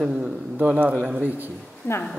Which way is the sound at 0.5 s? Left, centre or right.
Right.